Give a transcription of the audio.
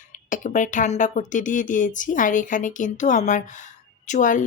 একেবারে ঠান্ডা করতে দিয়ে দিয়েছি। আর এখানে কিন্তু আমার 44।